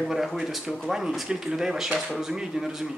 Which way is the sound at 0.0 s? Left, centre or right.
Centre.